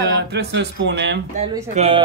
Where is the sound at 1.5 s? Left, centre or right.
Centre.